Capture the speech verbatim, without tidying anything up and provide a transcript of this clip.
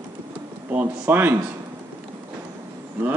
Ponto find, né?